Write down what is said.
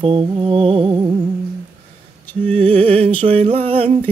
风，金水蓝。